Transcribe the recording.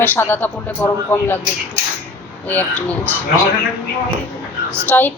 সাদাটা পরলে গরম কম লাগবে একটু, এই একটা নিয়েছি। স্টাইপ।